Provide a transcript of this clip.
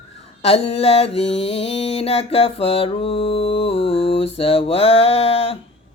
আল্লাযীনা কাফারু সাওয়া।